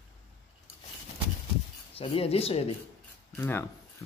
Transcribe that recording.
Sabia disso, Edi? Não.